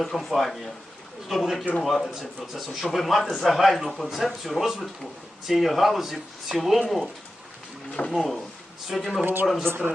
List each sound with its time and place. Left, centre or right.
0.0 s speech: centre
8.1 s speech: centre
9.2 s speech: right